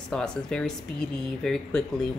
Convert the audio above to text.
Thoughts. It's very speedy, very quickly.